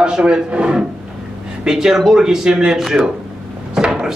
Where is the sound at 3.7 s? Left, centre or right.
Centre.